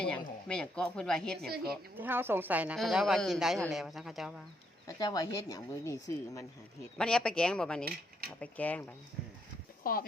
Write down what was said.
หยังแม่หยังเกาะเพิ่นว่าเฮ็ดหยังเกาะ ที่เฮาสงสัยนะ เขาเจ้าว่ากินได้หั่นแหละว่าซั่นเขาเจ้าว่า เขาเจ้าว่าเฮ็ดหยังบ่นี่ ชื่อมันหาเฮ็ด บัดนี้เอาไปแกงบ่บัดนี้ เอาไปแกงบัดนี้ ขอบ